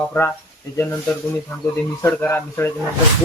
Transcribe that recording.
वापरा. त्याच्यानंतर तुम्ही सांगतो ते मिसळ करा. मिसळाच्या नंतर.